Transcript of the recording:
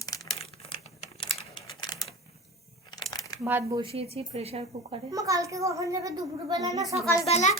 ভাত বসিয়েছি প্রেশার কুকারে। মা, কালকে কখন যাবে? দুপুরবেলা না সকালবেলা?